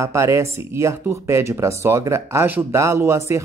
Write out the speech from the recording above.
Aparece e Arthur pede para a sogra ajudá-lo a ser